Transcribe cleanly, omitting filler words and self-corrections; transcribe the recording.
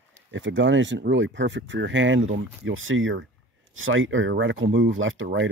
If a gun isn't really perfect for your hand, you'll see your sight or your reticle move left or right.